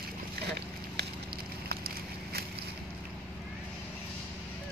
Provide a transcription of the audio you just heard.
(no speech)